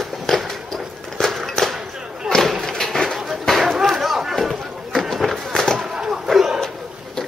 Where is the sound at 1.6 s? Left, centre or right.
Left.